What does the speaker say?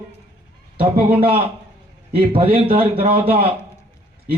తప్పకుండా ఈ 15 తారీఖు తర్వాత.